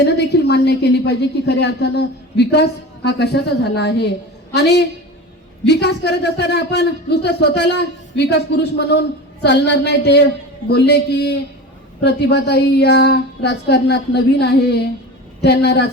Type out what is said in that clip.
देखील मान्य केली पाहिजे की खऱ्या अर्थानं विकास हा कशाचा झाला आहे. आणि विकास करत असताना आपण नुसतं स्वतःला विकास पुरुष म्हणून चालणार नाही. ते बोलले की प्रतिभाताई या राजकारणात नवीन आहे, त्यांना.